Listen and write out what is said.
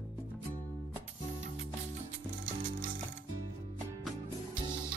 (no speech)